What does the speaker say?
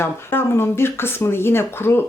Ben bunun bir kısmını yine kuru